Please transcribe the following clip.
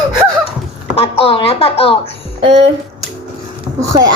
ตัดออกนะ ตัดออก เออ โอเค